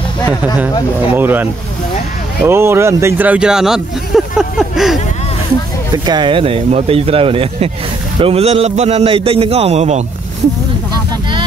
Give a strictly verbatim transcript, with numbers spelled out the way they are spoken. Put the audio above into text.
បងរឿន អូ រឿនទិញស្រូវច្រើនអត់? តកែនេះមកទិញស្រូវនេះ ព្រោះម៉ាស៊ីនលប៉ុណ្ណានេះទិញទាំងអស់មើលបង។